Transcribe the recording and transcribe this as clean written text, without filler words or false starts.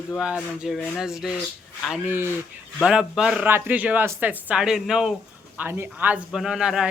बुधवार म्हणजे वेनसडे आणि बरोबर रात्रीचे वाजता 9:30 आणि आज बनवणार आहे.